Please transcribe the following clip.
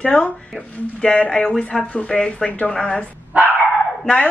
Dead. I always have poop bags, like don't ask. Nyla.